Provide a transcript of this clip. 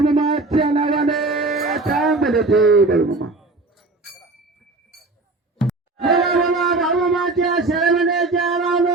मामाच्या नावाने चांगले ते बाळूमामा. बोला बोला बाळूमामाच्या शरवण्याच्या नावाने.